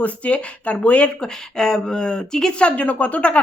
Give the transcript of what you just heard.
বসছে, তার বইয়ের চিকিৎসার জন্য কত টাকা।